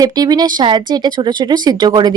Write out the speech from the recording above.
Safety পিনের সাহায্যে এটা ছোট ছোট ছিদ্র করে।